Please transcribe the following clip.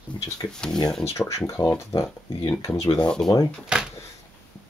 Let me just get the instruction card that the unit comes with out of the way.